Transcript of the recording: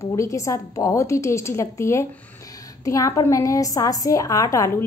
पूड़ी के साथ बहुत ही टेस्टी लगती है। तो यहाँ पर मैंने 7 से 8 आलू।